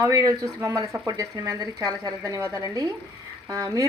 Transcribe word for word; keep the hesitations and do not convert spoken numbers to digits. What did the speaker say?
మా వీడియోలు చూసి మమ్మల్ని సపోర్ట్ చేస్తున్న మీ అందరికీ చాలా చాలా ధన్యవాదాలండి. మీరు.